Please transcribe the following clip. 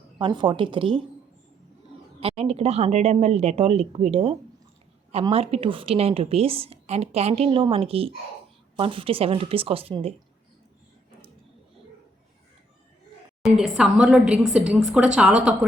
143. And ఇక్కడ 100 ml Dettol liquid MRP 259 rupees and క్యాంటీన్లో మనకి 157 రూపీస్కి వస్తుంది. అండ్ సమ్మర్లో డ్రింక్స్ కూడా చాలా తక్కువ.